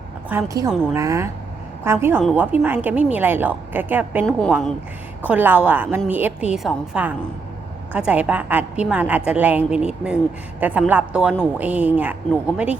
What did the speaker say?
ความคิดของหนูนะ ความคิดของหนูว่าพี่มานแกไม่มีอะไรหรอก แกแค่เป็นห่วงคนเราอ่ะ มันมี FC สองฝั่ง เข้าใจปะอาจพี่มานอาจจะแรงไปนิดนึง แต่สำหรับตัวหนูเองอ่ะหนูก็ไม่ได้